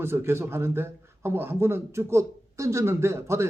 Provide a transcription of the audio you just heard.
계속 하는데 한 번은 줍고 던졌는데 바다에.